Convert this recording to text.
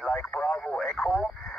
Like Bravo Echo.